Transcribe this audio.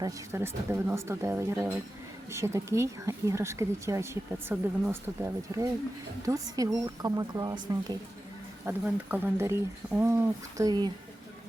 499 гривень. Ще такі іграшки дитячі 599 гривень. Тут з фігурками класненький. Адвент-календарі. Ух ти!